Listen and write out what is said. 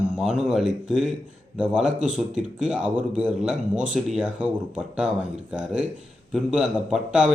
மனு அளித்து இந்த வழக்கு சொத்திற்கு அவர் பேரில் மோசடியாக ஒரு பட்டா வாங்கியிருக்காரு. பின்பு அந்த பட்டாவை